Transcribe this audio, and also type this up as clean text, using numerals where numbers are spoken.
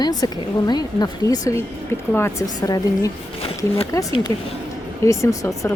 Джинсики, вони на флісовій підкладці всередині. Такі м'якесенькі. 840.